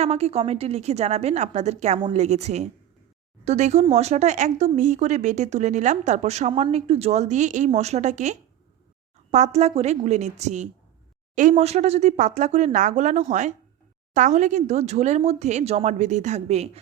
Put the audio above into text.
আমাকে কমেন্টে লিখে জানাবেন আপনাদের কেমন লেগেছে। তো দেখুন, মশলাটা একদম মিহি করে বেটে তুলে নিলাম। তারপর সামান্য একটু জল দিয়ে এই মশলাটাকে পাতলা করে গুলে নিচ্ছি। এই মশলাটা যদি পাতলা করে না গোলানো হয় তাহলে কিন্তু ঝোলের মধ্যে জমাট বেঁধেই থাকবে।